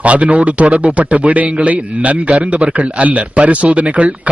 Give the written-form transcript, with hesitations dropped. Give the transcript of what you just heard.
அதனோடு தொடர்புபட்ட விடயங்களை நன்கறிந்தவர்கள் அல்லர். பரிசோதனைகள்